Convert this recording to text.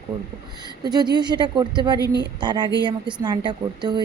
করব। তো যদিও সেটা করতে পারিনি, তার আগেই আমাকে স্নানটা করতে হয়েছে।